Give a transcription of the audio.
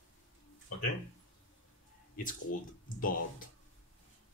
Okay? It's called Dad.